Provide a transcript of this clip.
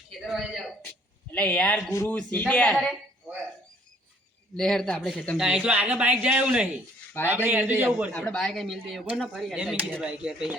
એટલે યાર ગુરુ સીધે. લે હેડ તો આપણે ખેતરમાં. અહીં તો આગળ બાઈક જાય એવું નહીં. બાઈક આપણે હેડતું જવું પડશે. આપણે બાઈક મિલ દઈએ, ઉભો ને ફરી. એમ કીધું બાઈક યાર કઈ.